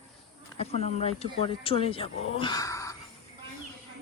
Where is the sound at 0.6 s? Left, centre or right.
Centre.